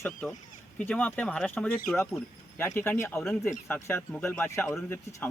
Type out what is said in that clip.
शकतो की जेव्हा आपल्या महाराष्ट्रामध्ये तुळापूर या ठिकाणी औरंगजेब, साक्षात मुघल बादशाह औरंगजेबची छावणी.